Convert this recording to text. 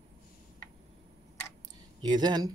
You then